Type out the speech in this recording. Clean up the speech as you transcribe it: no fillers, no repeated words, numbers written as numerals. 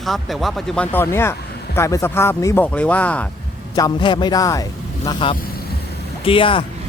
ครับ แต่ว่าปัจจุบันตอนเนี้ยกลายเป็นสภาพนี้บอกเลยว่าจำแทบไม่ได้นะครับ เกียร์